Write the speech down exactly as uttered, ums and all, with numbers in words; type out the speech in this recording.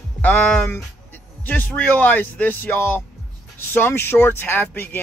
Um, just realize this, y'all. Some shorts have began.